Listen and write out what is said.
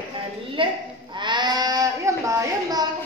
ال ع يلا يلا.